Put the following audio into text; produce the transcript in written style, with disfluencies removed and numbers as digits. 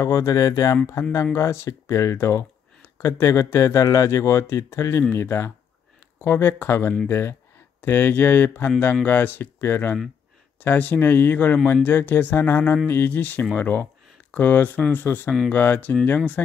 사고들에 대한 판단과 식별도 그때그때 달라지고 뒤틀립니다. 고백하건대 대개의 판단과 식별은 자신의 이익을 먼저 계산하는 이기심으로 그 순수성과 진정성.